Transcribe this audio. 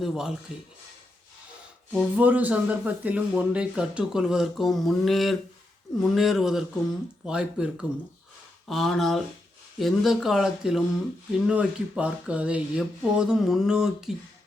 வாழ்க்கை. ஒவ்வொரு சந்தர்ப்பத்திலும் ஒன்றை கற்றுக்கொள்வதற்கும் முன்னேறுவதற்கும் வாய்ப்பு இருக்கும். ஆனால் எந்த காலத்திலும் பின்னோக்கி பார்க்காதே, எப்போதும் முன்னோக்கி.